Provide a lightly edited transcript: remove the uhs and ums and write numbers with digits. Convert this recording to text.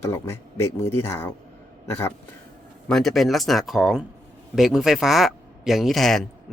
ตลกไหมเบรกมือที่เท้า นะครับ มันจะเป็นลักษณะของเบรกมือไฟฟ้าอย่างนี้แทน